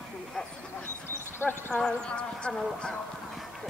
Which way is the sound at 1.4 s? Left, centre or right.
Left.